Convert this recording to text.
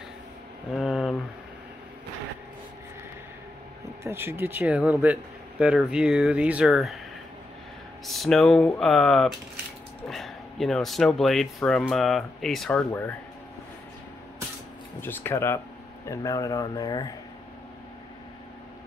I think that should get you a little bit better view. These are snow blade from Ace Hardware. Just cut up and mounted on there.